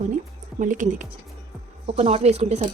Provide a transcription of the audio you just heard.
మళ్ళీ కిందికి ఒక నాట్ వేసుకుంటే.